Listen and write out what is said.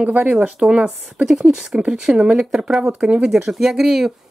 Говорила, что у нас по техническим причинам электропроводка не выдержит. Я грею.